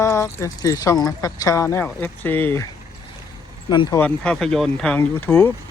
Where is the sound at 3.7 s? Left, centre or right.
Centre.